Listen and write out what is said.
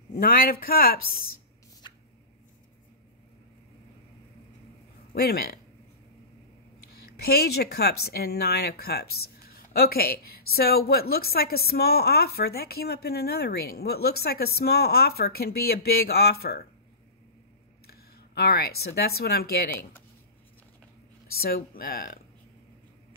Nine of Cups. Wait a minute. Page of Cups and Nine of Cups. Okay, so what looks like a small offer, that came up in another reading. What looks like a small offer can be a big offer. All right, so that's what I'm getting. So,